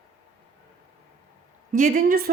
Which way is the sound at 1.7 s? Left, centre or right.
Right.